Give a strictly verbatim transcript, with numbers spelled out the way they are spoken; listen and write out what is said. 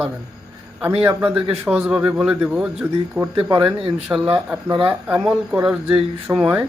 আমি আপনাদেরকে সহজভাবে বলে দেব, যদি করতে পারেন ইনশাল্লাহ আপনারা আমল করার যেই সময়।